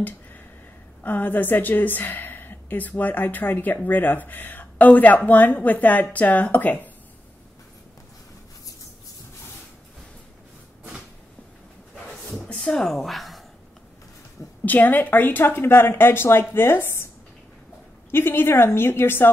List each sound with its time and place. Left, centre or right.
1.0 s a woman's voice: left
12.6 s speech: centre
14.6 s speech: left
18.1 s speech: left